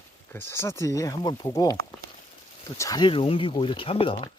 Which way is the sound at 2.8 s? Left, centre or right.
Centre.